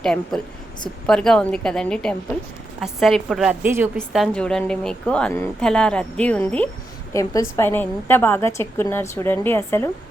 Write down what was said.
Temple సూపర్గా ఉంది కదండి టెంపుల్. అస్సలు ఇప్పుడు రద్దీ చూపిస్తాను చూడండి మీకు, అంతలా రద్దీ ఉంది. టెంపుల్స్ పైన ఎంత బాగా చెక్కున్నారు చూడండి అసలు.